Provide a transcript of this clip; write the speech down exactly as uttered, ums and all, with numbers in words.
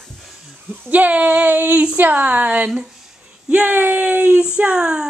Yay, Sean! Yay, Sean!